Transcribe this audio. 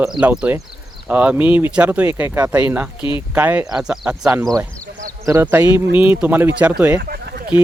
लावतोय. मी विचारतोय एका एका ताईंना की काय आजचा अनुभव आहे. तर ताई, मी तुम्हाला विचारतोय की.